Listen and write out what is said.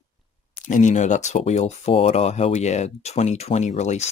And you know, that's what we all thought, oh hell yeah, 2020 release